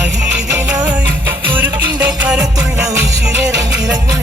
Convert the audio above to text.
ഇതിനായി കുരുക്കിന്റെ കരുത്തുള്ള ഉശിരേറെ നിറങ്ങുള്ള.